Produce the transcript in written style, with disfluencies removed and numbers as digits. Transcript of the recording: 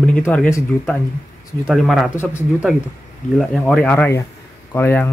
Bening itu harganya sejuta anjing. 1.500.000 apa sejuta gitu. Gila, yang ori Ara ya. Kalau yang